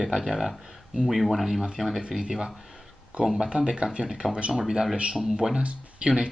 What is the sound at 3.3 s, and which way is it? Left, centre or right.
Speech, right.